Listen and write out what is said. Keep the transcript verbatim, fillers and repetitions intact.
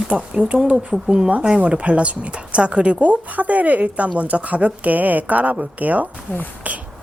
딱 이 정도 부분만 프라이머를 발라줍니다. 자, 그리고 파데를 일단 먼저 가볍게 깔아볼게요. 이렇게.